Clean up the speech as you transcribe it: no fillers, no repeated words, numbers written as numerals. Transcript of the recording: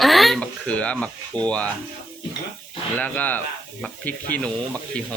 มีมะเขือหมักถั่ว แล้วก็หมักพริกขี้หนูหมักขี้ห